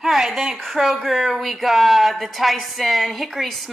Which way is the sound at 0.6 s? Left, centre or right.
Centre.